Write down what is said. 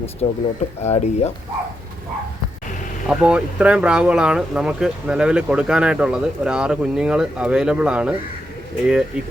സ്റ്റോക്കിലോട്ട് add ചെയ്യാം. അപ്പോൾ ഇത്രയും പ്രാവുകളാണ് നമുക്ക് നിലവിൽ കൊടുക്കാനായിട്ടുള്ളത്. ഒരു 6 കുഞ്ഞുങ്ങൾ അവൈലബിൾ ആണ്. ഈ